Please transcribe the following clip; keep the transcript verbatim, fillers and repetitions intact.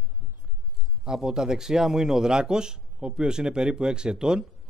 Από τα δεξιά μου είναι ο Δράκος, ο οποίος είναι περίπου έξι ετών.